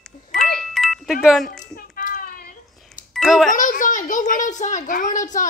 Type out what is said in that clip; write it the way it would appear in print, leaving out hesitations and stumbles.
What? The gun. So bad. Go run outside. Go run outside. Go run outside.